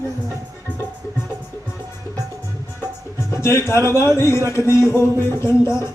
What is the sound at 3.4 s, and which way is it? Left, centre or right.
Speech, left.